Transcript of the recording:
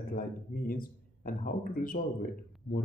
Satellite means and how to resolve it.